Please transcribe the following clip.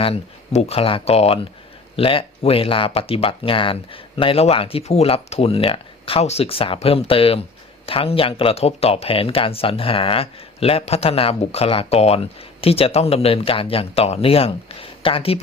น บุคลากร และเวลาปฏิบัติงาน ในระหว่างที่ผู้รับทุนเนี่ยเข้าศึกษาเพิ่มเติม ทั้งยังกระทบต่อแผนการสรรหา และพัฒนาบุคลากรที่จะต้องดำเนินการอย่างต่อเนื่อง การที่